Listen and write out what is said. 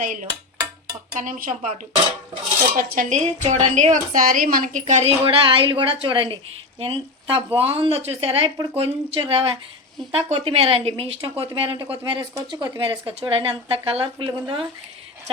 ఒక్క నిమిషం పాటు చూపచ్చండి. చూడండి ఒకసారి మనకి కర్రీ కూడా ఆయిల్ కూడా చూడండి ఎంత బాగుందో చూసారా. ఇప్పుడు కొంచెం రవ ఇంత కొత్తిమీర అండి, మీ ఇష్టం, కొత్తిమీర అంటే కొత్తిమీర వేసుకోవచ్చు, కొత్తిమీర వేసుకోవచ్చు. చూడండి ఎంత కలర్ఫుల్గా ఉందో.